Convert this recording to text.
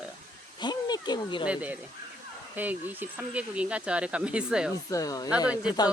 100몇 개국이라고. 네네네. 123개국인가 저 아래 가면 있어요. 있어요. 예. 나도 이제 그렇다고.